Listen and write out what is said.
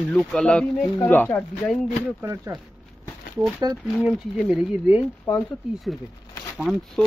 Look अलग, सभी में colour पूरा। चार्ट, डिजाइन देख रहे हो, colour chart, total premium चीजें मिलेगी। रेंज 530 रुपये। 500।